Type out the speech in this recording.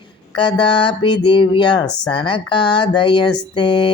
కదాపి Divya సనకాదయస్తే.